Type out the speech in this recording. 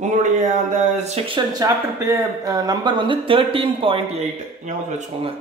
உங்களுடைய அந்த section chapter number வந்து 13.8 ஞாபகத்தில் வச்சுக்கோங்க.